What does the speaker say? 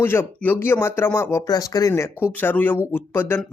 મુજબ યોગ્ય માત્રામાં વપરાશ કરીને ખૂબ સારું એવું ઉત્પાદન.